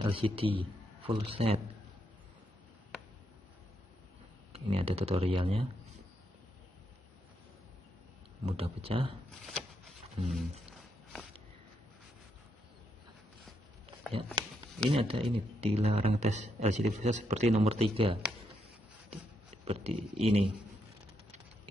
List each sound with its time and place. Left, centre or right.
0.0 s a man's voice: centre
4.5 s speech: right
8.5 s speech: right
9.3 s a sound: centre
14.9 s speech: centre
19.0 s a sound: right